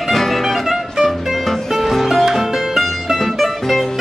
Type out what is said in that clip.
(no speech)